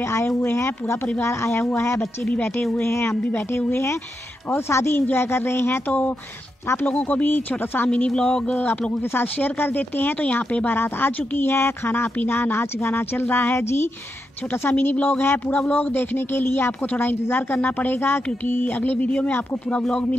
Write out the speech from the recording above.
आए हुए हैं, पूरा परिवार आया हुआ है, बच्चे भी बैठे हुए हैं, हम भी बैठे हुए हैं और शादी इंजॉय कर रहे हैं। तो आप लोगों को भी छोटा सा मिनी व्लॉग आप लोगों के साथ शेयर कर देते हैं। तो यहाँ पे बारात आ चुकी है, खाना पीना नाच गाना चल रहा है जी। छोटा सा मिनी व्लॉग है, पूरा व्लॉग देखने के लिए आपको थोड़ा इंतज़ार करना पड़ेगा क्योंकि अगले वीडियो में आपको पूरा व्लॉग मिल।